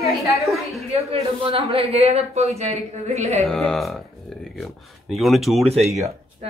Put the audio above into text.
എല്ലാരും വീഡിയോ ഒക്കെ ഇടുമ്പോ നമ്മൾ എങ്ങനെയാണ് ഇപ്പൊ വിചാരിക്കുന്നതില്ലേ? ശരിക്കും എനിക്ക് തോന്നുന്നു ചൂട് സഹിക്കുക.